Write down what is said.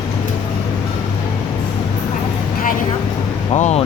ถ่ายเลยครับ อ๋อ